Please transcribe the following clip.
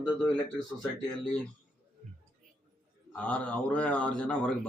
Electric ಸೊಸೈಟಿಯಲ್ಲಿ ಅವರೇ ಆರು ಜನ ಹೊರಗೆ.